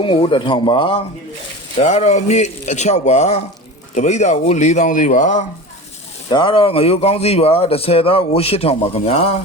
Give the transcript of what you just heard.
ကို1000ပါ။ဒါကတော့မြစ်အချောက်ပါ။တပိဿာကို4000စီပါ။ဒါကတော့ငရုတ်ကောင်းစီပါ။10သားကို8000ပါခင်ဗျာ။